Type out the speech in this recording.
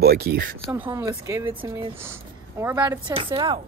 Boy Keith. Some homeless gave it to me, and we're about to test it out.